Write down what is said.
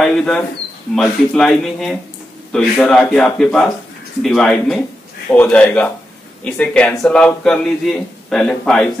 इधर मल्टीप्लाई में है तो इधर आके आपके पास डिवाइड में हो जाएगा। इसे कैंसिल आउट कर लीजिए, पहले 5।